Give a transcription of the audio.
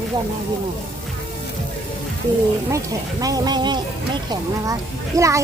กันนะพี่น้อง คือไม่แข็ง ไม่แข็งนะคะ อีหล่า